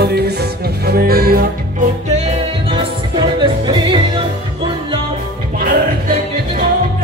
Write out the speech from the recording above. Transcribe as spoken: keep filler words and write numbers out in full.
Dice a Camelia, hoy te das por despedida con la parte que te toca.